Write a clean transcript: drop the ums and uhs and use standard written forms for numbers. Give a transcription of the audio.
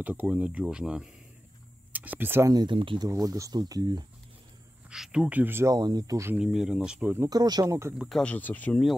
Такое надежное. Специальные там какие-то влагостойкие штуки взял, они тоже немерено стоят. Ну, короче, оно как бы кажется все мелочь.